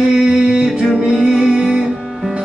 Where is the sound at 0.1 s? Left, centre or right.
Centre.